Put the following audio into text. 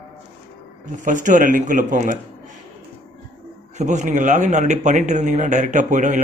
First வர லிங்க்குள்ளே போங்க. Suppose நீங்கள் லாகின் ஆல்ரெடி பண்ணிட்டு இருந்தீங்கன்னா டைரெக்டாக போய்டும். இல்லை.